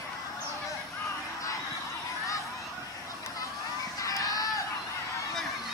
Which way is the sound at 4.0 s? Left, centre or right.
Left.